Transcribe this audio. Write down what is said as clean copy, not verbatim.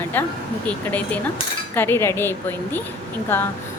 ఇంక ఇక్కడైతేనా curry ready అయిపోయింది. ఇంకా.